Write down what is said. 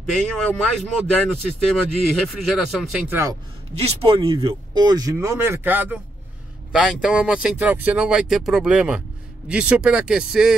É o mais moderno sistema de refrigeração central disponível hoje no mercado, tá? Então é uma central que você não vai ter problema de superaquecer,